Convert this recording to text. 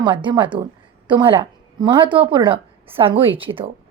माध्यमातून तुम्हाला महत्त्वपूर्ण सांगू इच्छितो.